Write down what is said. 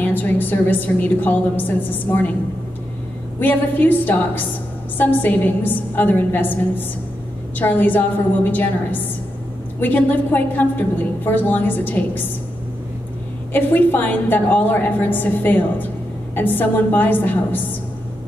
Answering service for me to call them since this morning. We have a few stocks, some savings, other investments. Charlie's offer will be generous. We can live quite comfortably for as long as it takes. If we find that all our efforts have failed and someone buys the house,